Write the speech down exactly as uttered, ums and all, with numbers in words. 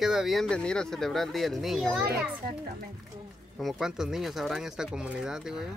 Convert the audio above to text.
Queda bien venir a celebrar el Día del Niño, ¿verdad? Exactamente. ¿Como cuántos niños habrá en esta comunidad, digo yo?